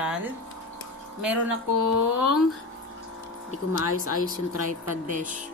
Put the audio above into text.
Meron akong, hindi ko maayos-ayos yung tripod, besh.